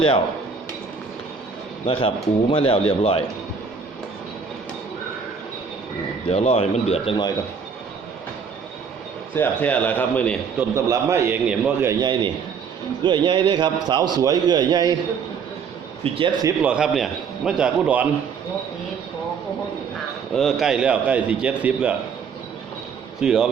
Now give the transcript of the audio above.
แล้วนะครับ อูมาแล้วเรียบร้อย เดี๋ยวรอให้มันเดือดจักหน่อยก่อน แซ่บแท้แล้วครับมื้อนี้ ต้นตำรับมาเองนี่ เห็นบ่ เอื้อยใหญ่นี่ เอื้อยใหญ่เด้ครับ สาวสวยเอื้อยใหญ่ สิ 70 หรอครับเนี่ย มาจากอุดร 66 65 เออ ใกล้แล้ว ใกล้สิ 70 แล้ว ซื้อเอา